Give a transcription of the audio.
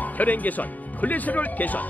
혈행 개선, 콜레스테롤 개선.